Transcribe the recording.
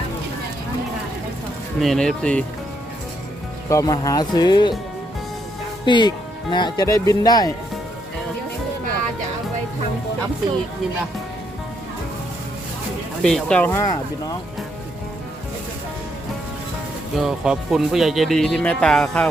นี่ใน FC ก็มาหาซื้อปีกนะ จะได้บินได้ ปลาจะเอาไปทำ เอาปีกนี่นะ ปีกเจ้าห้าพี่น้อง ก็ขอบคุณผู้ใหญ่ใจดีที่เมตตาข้าว